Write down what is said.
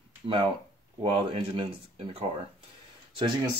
mount while the engine is in the car. So as you can